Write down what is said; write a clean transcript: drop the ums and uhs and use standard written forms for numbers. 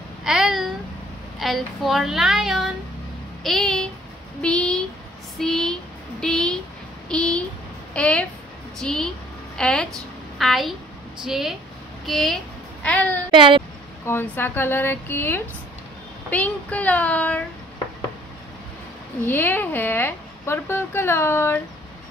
L, L for lion. A B C D E F G H I J K L। प्यारे कौन सा colour है kids? Pink colour. ये है purple colour.